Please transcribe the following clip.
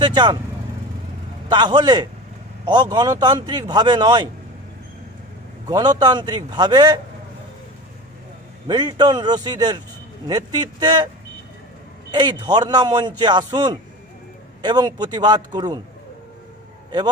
চান তাহলে অগণতান্ত্রিকভাবে নয়, গণতান্ত্রিকভাবে মিল্টন রশিদের নেতৃত্বে এই ধর্ণা মঞ্চে আসুন এবং প্রতিবাদ করুন। এবং